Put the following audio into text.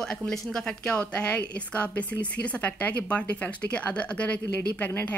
Accumulation का effect क्या होता है, इसका basically serious effect है कि बर्थ डिफेक्ट्स, ठीक है। अगर एक लेडी प्रेग्नेंट है।